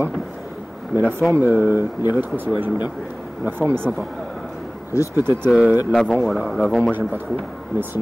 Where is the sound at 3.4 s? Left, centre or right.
Right.